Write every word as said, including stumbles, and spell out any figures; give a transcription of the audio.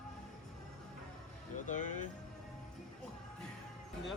여덟.